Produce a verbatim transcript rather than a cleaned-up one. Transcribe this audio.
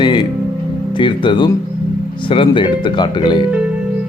தீர்த்ததும் சிறந்த எடுத்துக்காட்டுகளே.